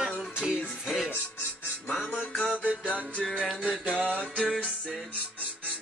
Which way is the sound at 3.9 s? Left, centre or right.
Right.